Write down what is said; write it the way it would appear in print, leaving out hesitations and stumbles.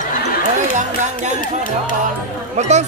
เฮ้ยยังเข้าแถวก่อน มันต้อง